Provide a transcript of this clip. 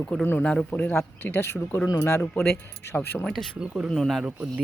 করুন ওনার উপরে, রাত্রিটা শুরু করুন ওনার উপরে, সব সময়টা শুরু করুন ওনার উপর দিয়ে।